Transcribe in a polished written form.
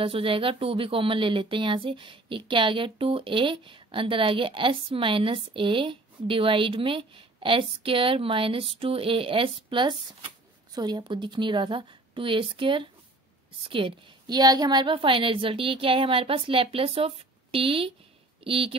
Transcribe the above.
हो जाएगा, टू भी कॉमन ले लेते हैं यहाँ से, ये क्या आ गया 2a, अंदर आ गया s minus ए डिवाइड में s square minus 2as plus, sorry आपको दिख नहीं रहा था, 2a square square. ये आ गया हमारे पास फाइनल रिजल्ट। ये क्या है हमारे पास Laplace of T E की।